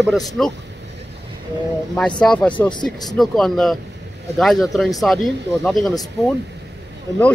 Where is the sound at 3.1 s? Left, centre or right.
Centre.